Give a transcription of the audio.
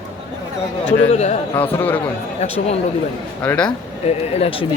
ছোট করে? হ্যাঁ, ছোট করে কোন। 115 দিবেন। আর এটা? এটা 120।